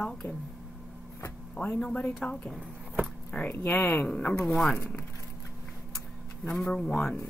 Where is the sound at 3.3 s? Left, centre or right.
Left.